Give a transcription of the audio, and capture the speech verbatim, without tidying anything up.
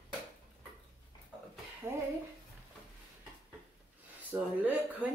Okay. So look, when